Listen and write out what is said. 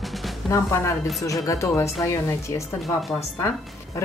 Нам понадобится уже готовое слоеное тесто, 2 пласта.